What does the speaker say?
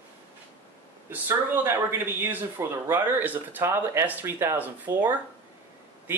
The servo that we're going to be using for the rudder is a Futaba S3004.